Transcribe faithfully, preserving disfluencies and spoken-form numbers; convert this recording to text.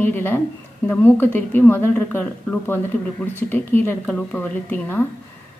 Needle இந்த மூக்கை திருப்பி முதல் இருக்க லூப்பை வந்துட்டு இப்படி பிடிச்சிட்டு கீழே இருக்க லூப்பை வழுத்திங்கன்னா.